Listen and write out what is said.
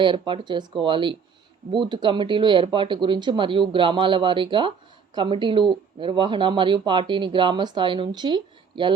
ఏర్పాటు చేసుకోవాలి. బూత్ కమిటీలు ఏర్పాటు గురించి మరియు గ్రామాల వారీగా కమిటీలు నిర్వహణ మరియు పార్టీని గ్రామ స్థాయి నుంచి ఎలా.